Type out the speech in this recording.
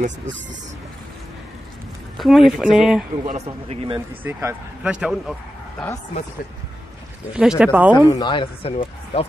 Guck mal hier. Nee. Irgendwo anders noch ein Regiment. Ich sehe keins. Vielleicht da unten auf das? Vielleicht der Baum? Ja nur, nein, das ist ja nur. Auf